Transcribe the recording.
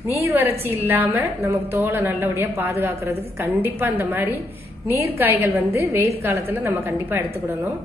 நீர் வறட்சி இல்லாம நமக்கு தோலை நல்லபடியா பாதுகாக்கிறதுக்கு கண்டிப்பா இந்த மாதிரி நீர்க்காய்கள் வந்து வெயில் காலத்துல நம்ம கண்டிப்பா எடுத்துக்கிடணும்.